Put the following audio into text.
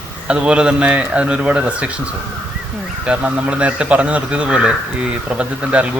അതുപോലെ തന്നെ അതിനൊരുപാട് റെസ്ട്രിക്ഷൻസും ഉണ്ട്. കാരണം നമ്മൾ നേരത്തെ പറഞ്ഞു നിർത്തിയതുപോലെ ഈ പ്രപഞ്ചത്തിന്റെ.